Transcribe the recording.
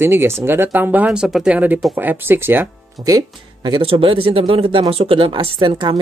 Ini guys, nggak ada tambahan seperti yang ada di Poco F6 ya. Oke. Nah, kita coba lihat di sini teman-teman, kita masuk ke dalam asisten kamera.